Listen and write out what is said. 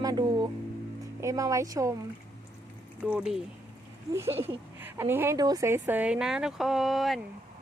มาดู เอ๊ะมาไว้ชม ดูดิ อันนี้ให้ดูเฉยๆนะทุกคน